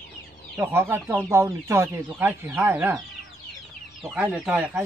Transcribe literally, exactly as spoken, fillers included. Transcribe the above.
Cho khó cái trong tàu nó cho thì tôi cái chỉ hai nè, tôi cái này cho cái.